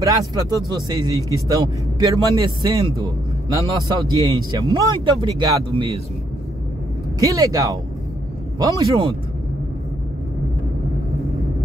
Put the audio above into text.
Abraço para todos vocês aí que estão permanecendo na nossa audiência. Muito obrigado mesmo. Que legal. Vamos junto.